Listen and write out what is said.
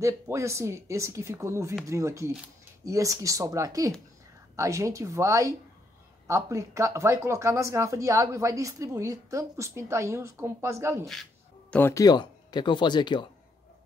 Depois esse que ficou no vidrinho aqui e esse que sobrar aqui, a gente vai aplicar, vai colocar nas garrafas de água e vai distribuir tanto para os pintainhos como para as galinhas. Então aqui, ó, o que é que eu vou fazer aqui, ó?